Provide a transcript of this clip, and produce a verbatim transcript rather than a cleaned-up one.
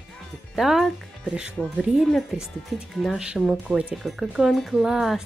Итак, пришло время приступить к нашему котику. Какой он классный!